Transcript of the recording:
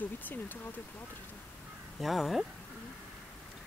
Zo wit zijn en toch altijd op water zitten. Ja, hè?